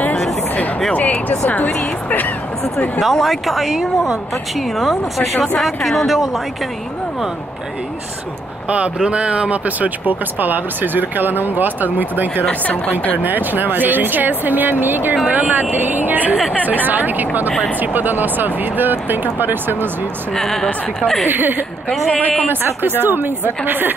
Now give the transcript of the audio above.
Aí fica aí. Eu. Gente, eu sou turista. Eu sou turista. Dá um like aí, mano. Tá tirando. Assistiu até aqui, não deu like ainda, mano. Que é isso? Ó, a Bruna é uma pessoa de poucas palavras. Vocês viram que ela não gosta muito da interação com a internet, né? Mas gente, essa é minha amiga, irmã, madrinha. Vocês sabem que quando participa da nossa vida tem que aparecer nos vídeos, senão o negócio fica louco. Então ela vai começar a pegar. Acostumem-se. Vai começar.